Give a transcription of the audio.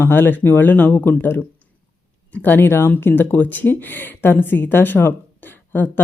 మహాలక్ష్మి వాళ్ళు నవ్వుకుంటారు. కానీ రామ్ కిందకు వచ్చి తను సీతా షాప్.